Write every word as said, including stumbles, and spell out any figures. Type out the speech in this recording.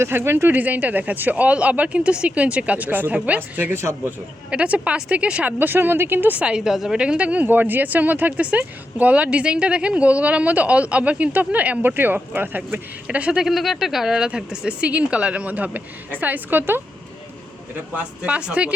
থাকবেন, একটু ডিজাইনটা দেখাচ্ছি। অল ওভার কিন্তু সিকোয়েন্সের কাজ করা থাকবে। পাঁচ থেকে সাত বছর। এটা হচ্ছে পাঁচ থেকে সাত বছরের মধ্যে কিন্তু সাইজ দেওয়া যাবে। এটা কিন্তু একদম গর্জিয়াসের মধ্যে থাকতেছে। গলার ডিজাইনটা দেখেন, গোল গলার মধ্যে অল ওভার কিন্তু আপনার এমব্রয়ডারি ওয়ার্ক করা থাকবে। এটার সাথে কিন্তু একটা গারারা থাকতেছে, সিগিন কালারের মধ্যে হবে। সাইজ কত? এটা পাঁচ থেকে পাঁচ থেকে।